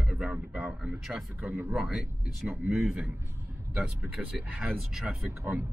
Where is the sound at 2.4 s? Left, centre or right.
Right.